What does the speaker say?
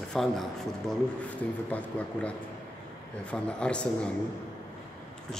Fana futbolu, w tym wypadku akurat fana Arsenalu.